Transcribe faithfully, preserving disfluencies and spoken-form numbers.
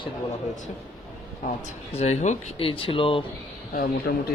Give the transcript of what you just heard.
বলা হয়েছে। আচ্ছা, যাই হোক, এই ছিল মোটামুটি।